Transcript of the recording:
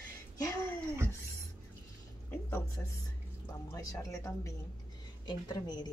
Yes. Entonces, vamos a echarle también entre medio.